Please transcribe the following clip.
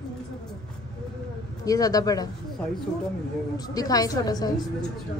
ये ज़्यादा बड़ा है। साइज छोटा मिल जाएगा। दिखाएं छोटा साइज।